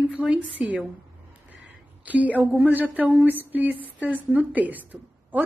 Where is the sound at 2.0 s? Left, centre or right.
Right.